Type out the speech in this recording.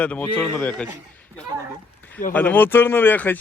Hadi motorun oraya kaç. Hadi motorun oraya kaç.